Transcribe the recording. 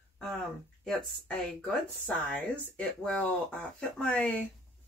It's a good size. It will fit my